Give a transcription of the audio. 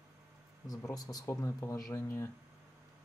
Сброс в исходное положение.